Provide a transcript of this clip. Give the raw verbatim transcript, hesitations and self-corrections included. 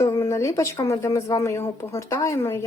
Наліпочками, де ми з вами його погортаємо.